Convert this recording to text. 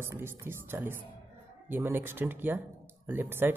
20, 30, 40, ये मैंने एक्सटेंड किया। Left side.